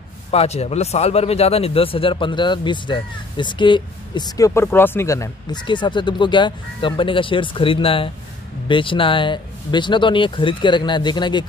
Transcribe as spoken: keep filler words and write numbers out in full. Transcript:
पाँच हज़ार, मतलब साल भर में ज़्यादा नहीं, दस हज़ार, पंद्रह हज़ार, बीस हज़ार, इसके इसके ऊपर क्रॉस नहीं करना है। इसके हिसाब से तुमको क्या है, कंपनी का शेयर्स खरीदना है, बेचना है, बेचना तो नहीं है, खरीद के रखना है, देखना है कि।